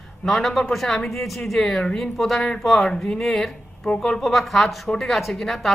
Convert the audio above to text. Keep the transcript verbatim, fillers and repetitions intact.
নয় নম্বর কোশ্চেন আমি দিয়েছি যে ঋণ প্রদানের পর ঋণের প্রকল্প বা খাত সঠিক আছে কিনা তা।